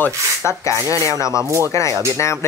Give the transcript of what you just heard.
Tất cả những anh em nào mà mua cái này ở Việt Nam.